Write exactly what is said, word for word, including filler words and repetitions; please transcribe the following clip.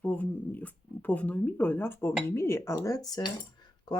повною мірою, да, в повній мірі, але це.